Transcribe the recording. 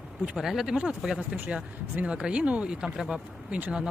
Путь перегляди. Можливо, це пов'язано з тим, що я змінила країну і там треба інше.